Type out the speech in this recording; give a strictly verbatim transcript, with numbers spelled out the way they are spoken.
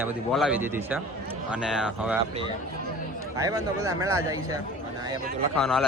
બધી બોલાવી દીધી છે અને હવે આપણી ભાઈબંધો બધા મેળા જાય છે અને અહીંયા બધું લખવાનું હાલે.